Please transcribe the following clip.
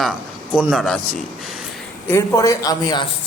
কন্যা রাশি। এরপরে আমি আসছি।